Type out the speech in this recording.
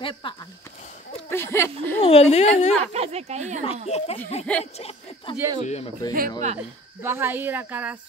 Pepa. No, el día, Se caía, mamá. Llego. Sí, me fui Pepa, vas a ir a cara.